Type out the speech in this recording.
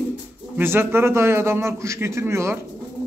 Mezatlara dahi adamlar kuş getirmiyorlar.